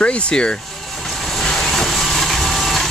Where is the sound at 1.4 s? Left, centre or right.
Centre.